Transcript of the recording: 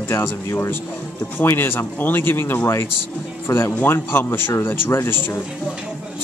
Thousand viewers. The point is, I'm only giving the rights for that one publisher that's registered.